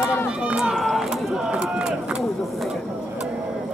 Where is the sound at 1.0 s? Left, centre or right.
Centre.